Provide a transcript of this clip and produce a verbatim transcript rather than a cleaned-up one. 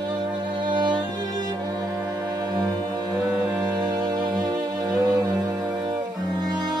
(no speech)